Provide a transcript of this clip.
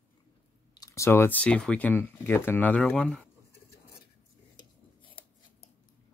So let's see if we can get another one.